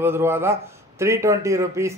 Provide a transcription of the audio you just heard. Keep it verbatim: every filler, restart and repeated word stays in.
இருபது ரூபா தான், three twenty rupees.